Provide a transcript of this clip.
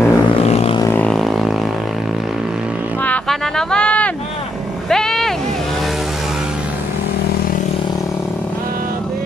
Maka na naman! Bang!